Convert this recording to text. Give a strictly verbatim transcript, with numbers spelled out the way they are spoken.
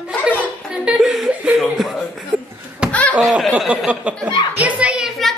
Oh. Yo soy el flaco.